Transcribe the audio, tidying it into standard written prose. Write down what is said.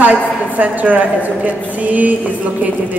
The center, as you can see, is located